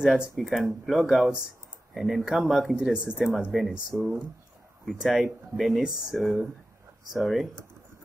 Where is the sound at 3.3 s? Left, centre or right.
Centre.